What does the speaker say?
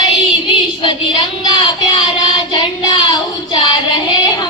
विश्व तिरंगा प्यारा झंडा ऊंचा रहे.